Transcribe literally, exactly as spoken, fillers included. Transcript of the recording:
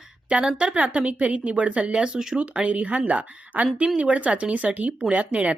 त्यानंतर प्राथमिक फेरीत निवड झालेल्या सुश्रुत आणि रिहानला अंतिम निवड चाचणीसाठी पुण्यात नेण्यात.